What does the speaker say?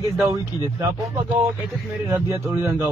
ეგეც დავიკიდეთ რა, პომპა გავაკეთეთ, მერე რადიატორიდან.